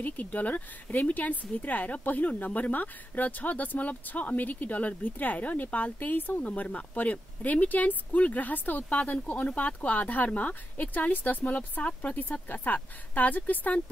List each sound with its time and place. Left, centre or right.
0.0 s speech: left